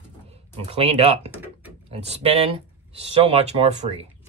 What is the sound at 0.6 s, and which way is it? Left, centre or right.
Speech, centre.